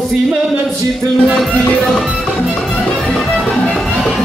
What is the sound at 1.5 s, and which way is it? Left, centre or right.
Music, centre.